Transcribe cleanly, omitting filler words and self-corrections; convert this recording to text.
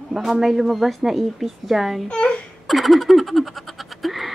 Baka may lumabas na ipis dyan.